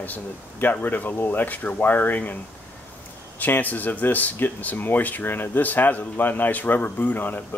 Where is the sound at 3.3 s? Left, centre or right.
Left.